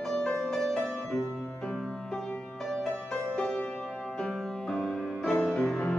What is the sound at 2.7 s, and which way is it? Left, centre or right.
Music, centre.